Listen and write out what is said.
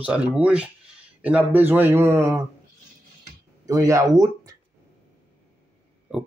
Sa li wouj. E n ap bezwen yon yawout.